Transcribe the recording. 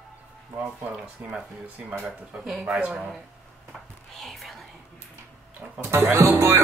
Well, I'm pulling up my ski mask and you see I got the fucking rice wrong. He ain't feeling it. Little boy.